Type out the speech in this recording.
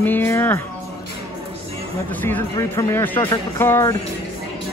Premiere. Got the season 3 premiere, Star Trek Picard.